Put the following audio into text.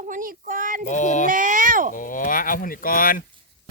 หัวนี่ก่อนจะขึ้นแล้ว บ่เอาหัวนี่ก่อน